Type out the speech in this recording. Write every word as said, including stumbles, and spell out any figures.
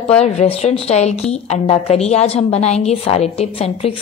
पर restaurant style की अंडा करी आज हम बनाएंगे। सारे tips and tricks.